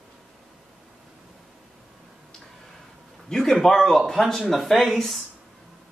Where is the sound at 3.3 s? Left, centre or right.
Centre.